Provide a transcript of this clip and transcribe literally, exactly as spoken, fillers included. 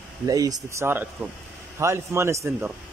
لأي استفسار عندكم. هاي الثمانية سلندر.